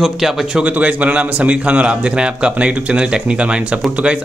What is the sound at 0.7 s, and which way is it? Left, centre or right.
A man's voice, right.